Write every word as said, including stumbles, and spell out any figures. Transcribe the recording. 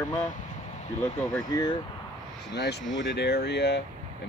If you look over here, it's a nice wooded area. And